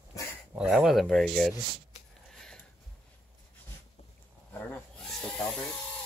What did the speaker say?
Well, that wasn't very good. I don't know. Is it still calibrated?